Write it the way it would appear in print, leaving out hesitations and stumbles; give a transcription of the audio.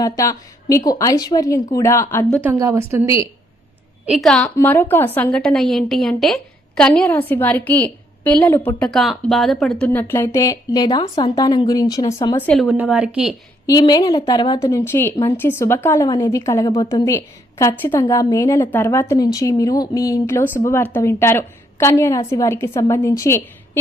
తర్వాత మీకు ఐశ్వర్యం కూడా అద్భుతంగా వస్తుంది. ఇక మరొక సంఘటన ఏంటి అంటే, కన్యరాశి వారికి పిల్లలు పుట్టక బాధపడుతున్నట్లయితే లేదా సంతానం గురించిన సమస్యలు ఉన్నవారికి ఈ మే నెల తర్వాత నుంచి మంచి శుభకాలం అనేది కలగబోతుంది. ఖచ్చితంగా మే నెల తర్వాత నుంచి మీరు మీ ఇంట్లో శుభవార్త వింటారు కన్యరాశి వారికి సంబంధించి.